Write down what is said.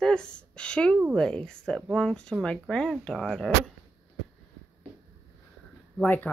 This shoelace that belongs to my granddaughter, like